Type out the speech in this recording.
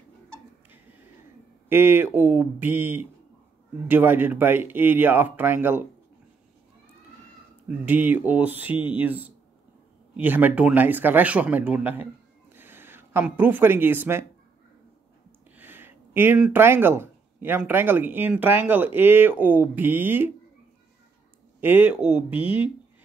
AOB divided by area of triangle DOC is, ये हमें ढूंढना है, इसका रेशो हमें ढूंढना है। हम प्रूफ करेंगे इसमें। इन ट्रायंगल, ये हम triangle, in triangle AOB।